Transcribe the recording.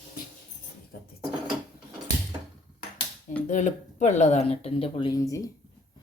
കത്തിച്ചു. ഇത് എളുപ്പമുള്ളതാണ് കേട്ടോ എന്റെ പുളിയിഞ്ചി.